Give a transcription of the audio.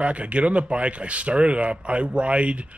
I get on the bike, I start it up, I ride.